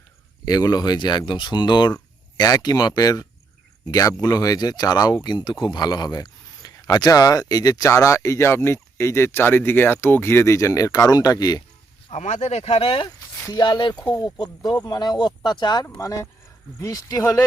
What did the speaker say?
এগুলো হয়েছে একদম সুন্দর, একই মাপের গ্যাপগুলো হয়েছে, চারাও কিন্তু খুব ভালো হবে। আচ্ছা, এই যে চারা, এই যে আপনি এই যে চারিদিকে এত ঘিরে দিয়েছেন, এর কারণটা কি? আমাদের এখানে শিয়ালের খুব উপদ্রব, মানে অত্যাচার, মানে বৃষ্টি হলে।